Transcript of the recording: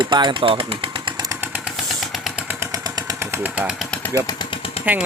ปลากันต่อครับนี่ สู่ปลาเกือบแห้ง.